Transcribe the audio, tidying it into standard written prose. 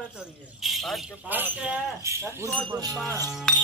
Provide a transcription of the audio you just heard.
பார்க்க கண் போதும்மா.